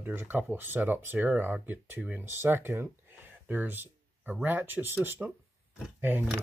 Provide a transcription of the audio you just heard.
There's a couple of setups there I'll get to in a second. There's a ratchet system, and you